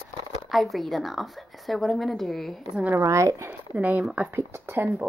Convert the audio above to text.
I read enough. So what I'm going to do is I'm going to write the name. I've picked 10 books.